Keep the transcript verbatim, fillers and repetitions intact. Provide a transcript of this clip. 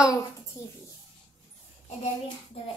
The T V. And then we have the